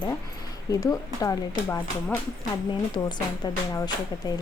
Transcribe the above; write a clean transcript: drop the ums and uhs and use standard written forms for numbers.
ಇದು toilet, bathroom. ಅದನ್ನೇನು ತೋರಿಸೋವಂಥದ್ದು ಏನು ಅವಶ್ಯಕತೆ ಇಲ್ಲ.